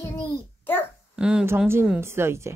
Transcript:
있어? 응, 정신이 있어, 이제.